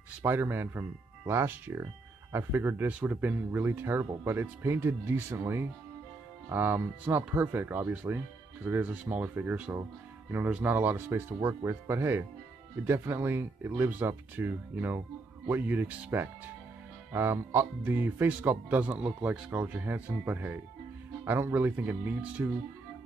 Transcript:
Spider-Man from last year, I figured this would have been really terrible, but it's painted decently. It's not perfect, obviously, because it is a smaller figure, so, you know, there's not a lot of space to work with, but hey, it definitely, it lives up to, you know, what you'd expect. The face sculpt doesn't look like Scarlett Johansson, but hey, I don't really think it needs to.